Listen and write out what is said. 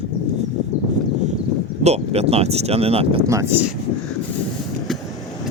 До 15, а не на 15.